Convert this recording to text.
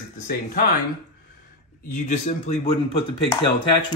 At the same time, you just simply wouldn't put the pigtail attachment.